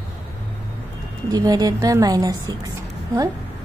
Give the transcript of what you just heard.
Divided by minus 6 হ'ল।